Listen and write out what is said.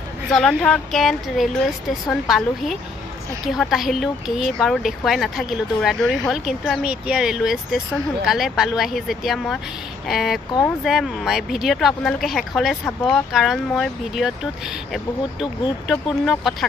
Jalandhar Kent railway station পালোহি। কিহত আহিলোঁ কি বাৰু দেখুৱাই নাথাকিলোঁ, দৌৰা দৌৰি হ'ল। কিন্তু আমি এতিয়া ৰেলৱে ষ্টেচন সোনকালে পালোঁ আহি। যেতিয়া মই কওঁ যে ভিডিঅ'টো আপোনালোকে শেষলৈ চাব, কাৰণ মই ভিডিঅ'টোত বহুতো গুৰুত্বপূৰ্ণ কথা।